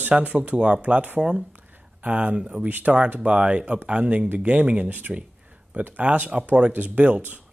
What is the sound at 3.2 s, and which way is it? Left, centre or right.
Speech, right.